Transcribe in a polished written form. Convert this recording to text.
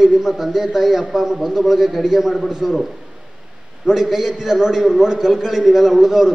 ನಿಮ್ಮ ತಂದೆ ತಾಯಿ ಅಪ್ಪ ಅಮ್ಮ ಬಂಧು ಬಳಗಕ್ಕೆ ಅಡಿಗೆ ಮಾಡಿಬಡಿಸೋರು ನೋಡಿ, ಕೈ ಎತ್ತಿದಾರೆ ನೋಡಿ ಇವ್ರು, ನೋಡಿ ಕಲ್ಕಳಿ ನೀವೆಲ್ಲ ಉಳಿದವರು.